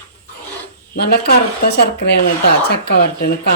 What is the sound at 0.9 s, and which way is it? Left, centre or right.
A woman's voice, left.